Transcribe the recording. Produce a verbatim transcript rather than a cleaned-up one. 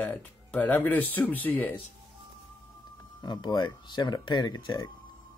But I'm gonna assume she is. Oh boy, she's having a panic attack.